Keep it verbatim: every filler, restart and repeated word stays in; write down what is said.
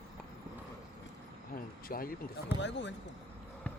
한 지금 한 일 분 됐어. 야, 그거 말고 왼쪽 거.